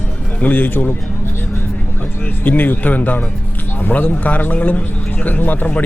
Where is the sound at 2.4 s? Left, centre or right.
Left.